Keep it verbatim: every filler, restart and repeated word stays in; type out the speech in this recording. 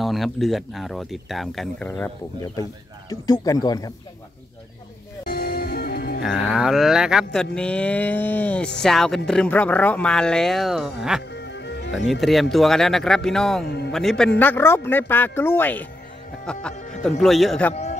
นอนครับเดือดรอติดตามกันครับผมเดี๋ยวไปจุๆกันก่อนครับ เอาละครับตอนนี้สาวกันตรึมเพราะๆมาแล้ว ตอนนี้เตรียมตัวกันแล้วนะครับพี่น้องวันนี้เป็นนักรบในป่ากล้วย ต้นกล้วยเยอะครับ